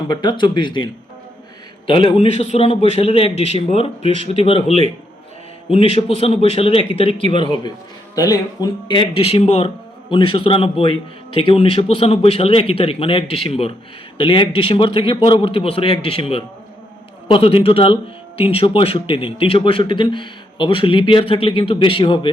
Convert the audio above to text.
নাম্বারটা 24 দিন। তাহলে 1994 সালের 1 ডিসেম্বর বৃহস্পতিবার হলে 1995 সালের একই তারিখ কী বার হবে? তাহলে 1 ডিসেম্বর 1994 থেকে 1995 সালের একই তারিখ মানে 1 ডিসেম্বর। তাহলে 1 ডিসেম্বর থেকে পরবর্তী বছরে 1 ডিসেম্বর কতদিন টোটাল? 365 দিন। 365 দিন। অবশ্য লিপ ইয়ার থাকলে কিন্তু বেশি হবে।